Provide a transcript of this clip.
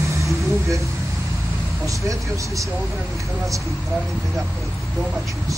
I druge, posvetio si se obrani hrvatskih branitelja pred domaćim.